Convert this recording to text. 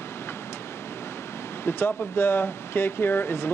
The top of the cake here is a